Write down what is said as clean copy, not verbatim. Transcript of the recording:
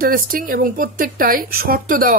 Interesting এবং প্রত্যেকটাই শর্ত দেওয়া।